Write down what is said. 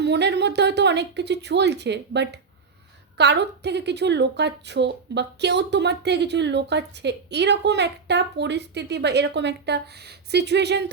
মনের মধ্যে হয়তো অনেক কিছু চলছে, বাট কারোর থেকে কিছু লোকাচ্ছ বা কেউ তোমার থেকে কিছু লোকাচ্ছে, এরকম একটা পরিস্থিতি বা এরকম একটা সিচুয়েশান।